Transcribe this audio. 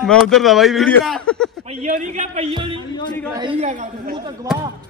मैं उधर था भाई वीडियो। पइयो नहीं क्या, पइयो नहीं। सही है।